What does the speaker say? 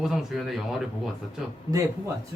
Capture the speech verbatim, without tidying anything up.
정우성 주연의 영화를 보고 왔었죠? 네, 보고 왔죠.